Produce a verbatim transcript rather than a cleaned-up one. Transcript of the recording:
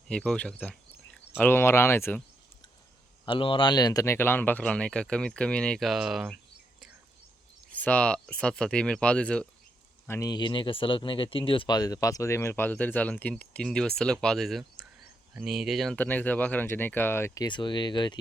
हे पाहू शकता, अल्बमारा आणायचं. अल्बमारा आणल्यानंतर नाही का लहान बकरा नाही का कमीत कमी नाही का सहा सात सात एम एल पाजायचं. आणि हे नाही का सलग नाही का तीन दिवस पाजायचं. पाच पाच एम एल पाजलं तरी चालेल, तीन तीन दिवस सलग पाजायचं. आणि त्याच्यानंतर नाही का त्या बकरांचे नाही का केस वगैरे गळती.